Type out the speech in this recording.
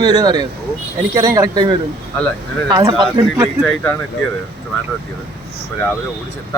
വരുമെന്ന് അറിയാം. എനിക്കറിയാം കറക്റ്റ് ടൈം വരും. അല്ല, ഇന്നലെ രാത്രി ലേറ്റ് ആയിട്ടാണ് എത്തിയത്, ട്രിവാൻഡ്രം എത്തിയത്. അപ്പൊ രാവിലെ ഓടിച്ചെത്താൻ.